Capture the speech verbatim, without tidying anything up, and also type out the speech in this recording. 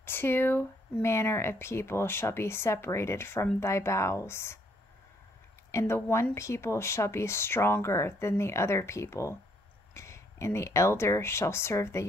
Two manner of people shall be separated from thy bowels, and the one people shall be stronger than the other people, and the elder shall serve the